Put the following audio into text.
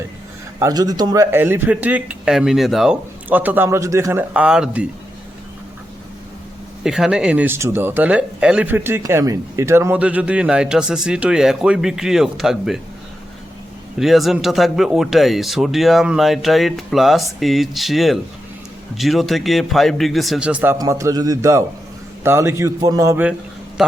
আর যদি তোমরা অ্যালিফেটিক অ্যামিনে দাও, অর্থাৎ আমরা যদি এখানে আর দিই, এখানে NH2 দাও, তাহলে অ্যালিফেটিক অ্যামিন, এটার মধ্যে যদি নাইট্রাস অ্যাসিড ওই একই বিক্রিয়ক থাকবে, রিয়াজেন্টটা থাকবে ওটাই, sodium nitrite plus HCl, 0 থেকে 5 ডিগ্রি সেলসিয়াস তাপমাত্রা যদি দাও, তাহলে কি উৎপন্ন হবে?